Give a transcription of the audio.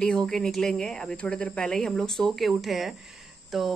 होके निकलेंगे। अभी थोड़ी देर पहले ही हम लोग सो के उठे हैं, तो।